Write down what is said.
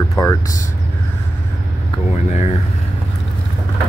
Parts go in there.